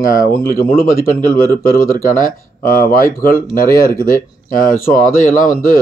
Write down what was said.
உங்களுக்கு முழு மதிப்பெண்கள் பெறுவதற்கான வாய்ப்புகள் நிறையா இருக்குது. ஸோ அதையெல்லாம் வந்து